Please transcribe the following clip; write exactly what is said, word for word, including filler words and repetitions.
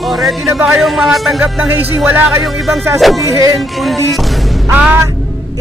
O, ready na ba kayong makatanggap ng hazing? Wala kayong ibang sasabihin kundi A.